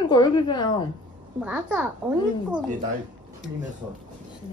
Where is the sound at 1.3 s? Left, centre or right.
Centre.